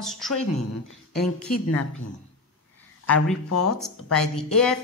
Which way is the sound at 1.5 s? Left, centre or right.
Left.